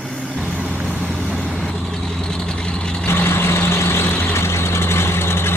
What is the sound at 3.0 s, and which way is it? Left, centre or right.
Vehicle, left.